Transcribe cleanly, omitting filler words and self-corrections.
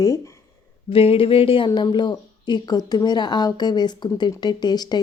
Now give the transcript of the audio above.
వేడి వేడి అన్నంలో ఈ కొత్తిమీర ఆవకాయ వేసుకుని తింటే టేస్ట్.